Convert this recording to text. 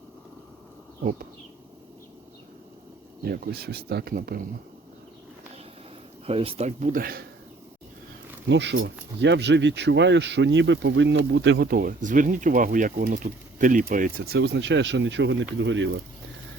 Оп. Якось ось так, напевно. Хай ось так буде. Ну що, я вже відчуваю, що ніби повинно бути готове. Зверніть увагу, як воно тут теліпається. Це означає, що нічого не підгоріло.